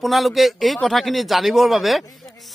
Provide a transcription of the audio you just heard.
আপোনালোকে এই কথাখিনি জানিবৰ বাবে।